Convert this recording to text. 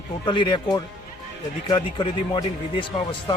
Totally record દીકરા દીકરીઓથી માંડીને વિદેશમાં વસતા.